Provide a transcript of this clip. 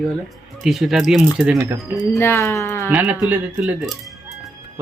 কি বলে, টিস্যুটা দিয়ে মুছে দে মেকআপটা। না। না না, তুলে দে, তুলে দে।